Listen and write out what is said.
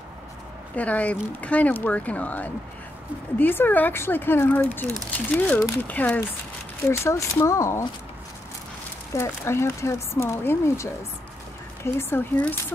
that I'm kind of working on. These are actually kind of hard to do because they're so small that I have to have small images. Okay, so here's